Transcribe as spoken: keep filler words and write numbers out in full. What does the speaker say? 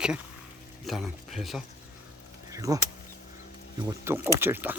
이렇게 일단은 그래서 그리고 이것도 꼭지를 딱.